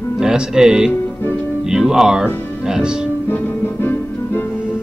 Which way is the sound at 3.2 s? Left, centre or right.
Left.